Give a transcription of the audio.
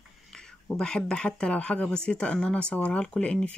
وبحب حتى لو حاجة بسيطة ان أنا اصورها لكم، لأن في.